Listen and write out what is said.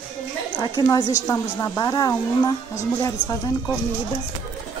Aqui nós estamos na Baraúna, as mulheres fazendo comida.